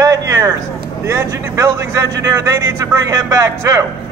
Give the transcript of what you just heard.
10 years. The buildings engineer, they need to bring him back too.